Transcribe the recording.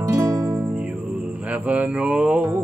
You'll never know.